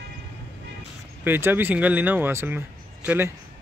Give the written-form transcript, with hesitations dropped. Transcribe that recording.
पेचा भी सिंगल नहीं ना हुआ असल में। चले।